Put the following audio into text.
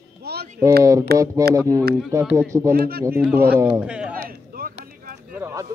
और dot ball है जी। काफी अच्छी बॉलिंग अनिल द्वारा।